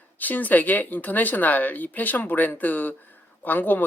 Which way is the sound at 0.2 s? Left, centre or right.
Left.